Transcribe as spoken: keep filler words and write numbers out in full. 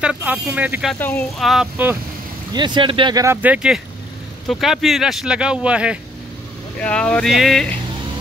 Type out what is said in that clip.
तरफ आपको मैं दिखाता हूँ, आप ये साइड पे अगर आप देखें तो काफ़ी रश लगा हुआ है और ये।